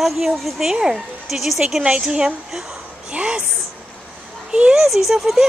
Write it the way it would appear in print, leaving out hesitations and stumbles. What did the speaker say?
Doggy over there. Did you say goodnight to him? Yes. He is. He's over there.